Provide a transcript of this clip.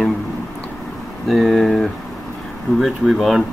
To which we want.